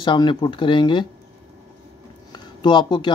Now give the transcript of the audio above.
सामने पुट करेंगे तो आपको क्या।